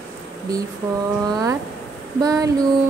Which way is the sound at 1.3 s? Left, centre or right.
Centre.